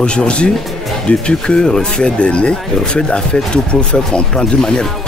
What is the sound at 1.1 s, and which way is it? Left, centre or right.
Speech, left.